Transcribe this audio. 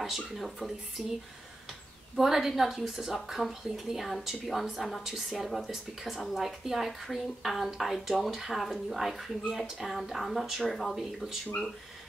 As you can hopefully see. But I did not use this up completely, and to be honest, I'm not too sad about this because I like the eye cream and I don't have a new eye cream yet, and I'm not sure if I'll be able to